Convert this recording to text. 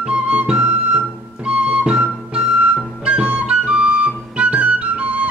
(no speech)